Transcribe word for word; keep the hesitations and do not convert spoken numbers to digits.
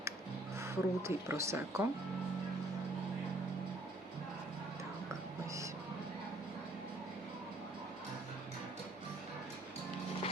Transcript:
Фрути і просеко. Так, ось.